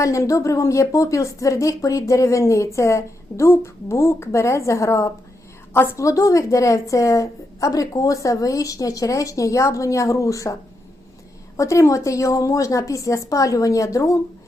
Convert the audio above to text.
Добривом є попіл з твердих порід деревини – це дуб, бук, береза, граб. А з плодових дерев це абрикоса, вишня, черешня, яблуня, груша. Отримати його можна після спалювання дров.